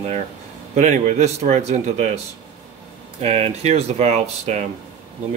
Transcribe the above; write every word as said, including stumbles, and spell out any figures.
There. But anyway, this threads into this. And here's the valve stem. Let me